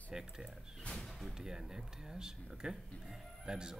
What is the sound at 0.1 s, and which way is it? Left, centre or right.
Music, centre.